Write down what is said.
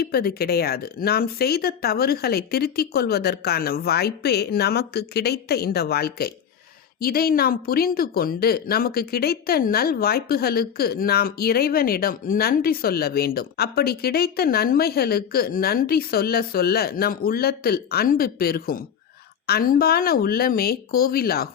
கிடையாது. நாம் செய்த தவறுகளை திருத்திக் கொள்வதற்கான வாய்ப்பே நமக்கு கிடைத்த இந்த வாழ்க்கை. இதை நாம் புரிந்து கொண்டு நமக்கு கிடைத்த நல் வாய்ப்புகளுக்கு நாம் இறைவனிடம் நன்றி சொல்ல வேண்டும். அப்படி கிடைத்த நன்மைகளுக்கு நன்றி சொல்ல சொல்ல நம் உள்ளத்தில் அன்பு பெருகும். அன்பான உள்ளமே கோவிலாகும்.